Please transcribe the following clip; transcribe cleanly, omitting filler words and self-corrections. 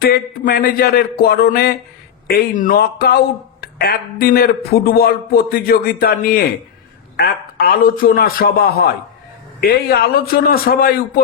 State ম্যানেজারের করণে এই knockout একদিনের ফুটবল প্রতিযোগিতা নিয়ে এক আলোচনা সভা হয়। এই আলোচনা সভায়।